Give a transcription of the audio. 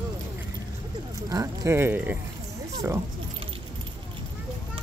Okay, so.